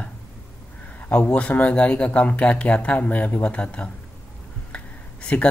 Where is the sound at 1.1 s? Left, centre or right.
Left.